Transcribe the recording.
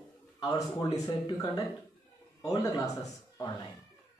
Our school decided to conduct all the classes online.